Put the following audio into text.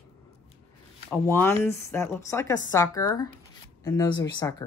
A Wands that looks like a sucker, and those are suckers.